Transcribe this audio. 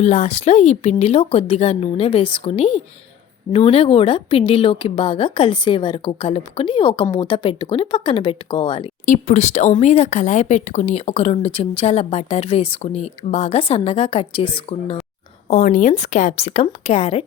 లాస్ట్లో ఈ పిండిలో కొద్దిగా నూనె వేసుకుని నూనె కూడా పిండిలోకి బాగా కలిసే వరకు కలుపుకుని ఒక మూత పెట్టుకుని పక్కన పెట్టుకోవాలి. ఇప్పుడు స్టవ్ మీద కళాయి పెట్టుకుని ఒక 2 చెంచాల బటర్ వేసుకుని బాగా సన్నగా కట్ చేసుకున్న onions, capsicum, carrot.